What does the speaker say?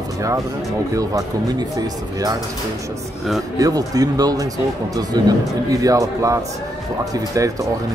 Vergaderen, maar ook heel vaak communiefeesten, verjaardagsfeestjes. Ja. Heel veel teambuildings ook, want het is natuurlijk een ideale plaats voor activiteiten te organiseren.